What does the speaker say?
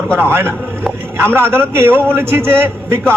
করা হয় না। আমরা আদালতকে এও বলেছি যে বিজ্ঞ।